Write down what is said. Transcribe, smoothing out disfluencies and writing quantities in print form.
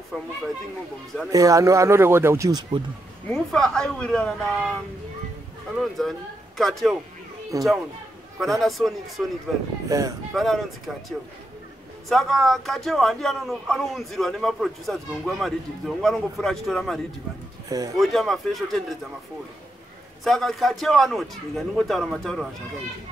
Mufa, I think mombomuzana. Anorekodha kuChillspot. Mufa aiwirirana na anonzani, Cartel town, panana Sonic vaya. Pana anonzi Cartel. Saka Cartel handi anounzirwa nemaproducer dzimwe nguva mariddim, dzimwe nguva anongopfuura achitora mariddim, anditi? Oita mafresh, otenderedza mafoni. Saka Cartel anoti, rega ndingotaura matauro azvakaita.